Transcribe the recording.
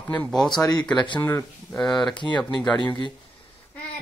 आपने बहुत सारी कलेक्शन रखी है अपनी गाड़ियों की।